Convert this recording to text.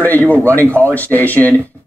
You were running College Station.